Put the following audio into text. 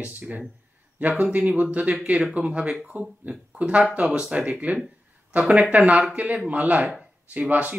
এসেছিলেন। যখন তিনি বুদ্ধদেবকে এরকম ভাবে খুব ক্ষুধার্ত অবস্থায় দেখলেন, তখন একটা নারকেলের মালায় সেই বাসি